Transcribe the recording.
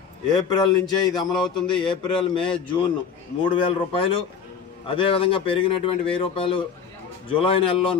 April నుంచే ఇది అమలవుతుంది. April, మే, June 3,000 రూపాయలు. అదేవిధంగా పెరిగినటువంటి 1,000 రూపాయలు జూలై నెలలో.